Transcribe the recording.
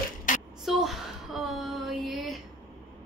सो ये।